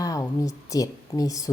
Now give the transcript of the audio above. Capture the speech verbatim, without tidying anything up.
มี เจ็ด มี